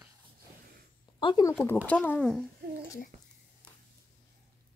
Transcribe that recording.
아기 물고기 먹잖아.